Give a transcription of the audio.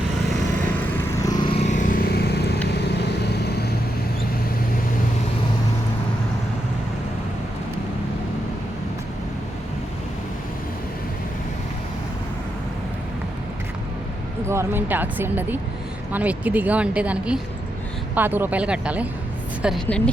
Government taxi అండి అది. మనం ఎక్కి దిగామంటే దానికి 25 రూపాయలు కట్టాలి. సరేనండి.